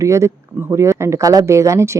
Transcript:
ಹುರಿಯೋದು and colour ಬೇಗನೆ.